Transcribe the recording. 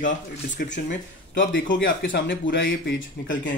Description में, तो आप देखोगे आपके सामने पूरा ये पेज निकल के आएगा।